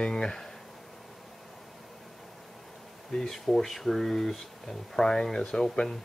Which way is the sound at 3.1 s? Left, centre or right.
Centre.